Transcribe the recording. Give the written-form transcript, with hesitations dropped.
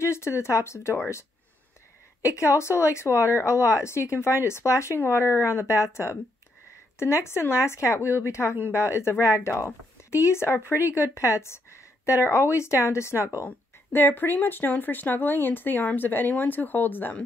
To the tops of doors. It also likes water a lot, so you can find it splashing water around the bathtub. The next and last cat we will be talking about is the Ragdoll. These are pretty good pets that are always down to snuggle. They are pretty much known for snuggling into the arms of anyone who holds them.